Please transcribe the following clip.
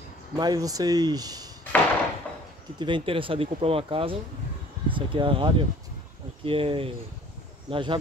Mas vocês que tiver interessado em comprar uma casa, isso aqui é a área, aqui é na